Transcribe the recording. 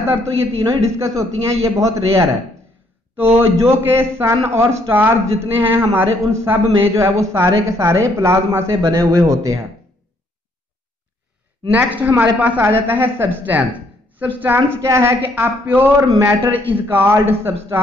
ज़्यादातर तो ये तीनों ही डिस्कस होती हैं, ये बहुत रेयर है। तो जो कि सन और स्टार जितने हैं हमारे, उन सब में जो है वो सारे के सारे प्लाज्मा से बने हुए होते हैं। नेक्स्ट हमारे पास आ जाता है सब्सटेंस। सब्सटेंस क्या है कि a pure matter is called substance।